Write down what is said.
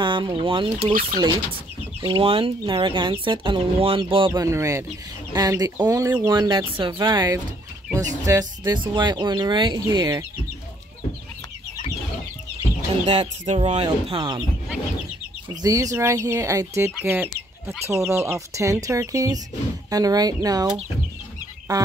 One blue slate, one Narragansett, and one Bourbon red. And the only one that survived was this white one right here. And that's the Royal Palm. These right here, I did get a total of 10 turkeys. And right now,